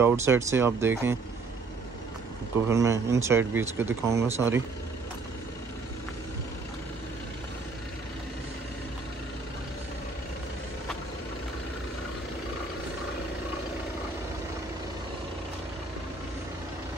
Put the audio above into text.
Outside से आप देखें तो फिर मैं इन साइड भी इसके दिखाऊंगा सारी।